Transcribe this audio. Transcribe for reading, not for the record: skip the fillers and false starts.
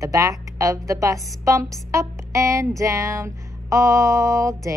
The back of the bus bumps up and down all day.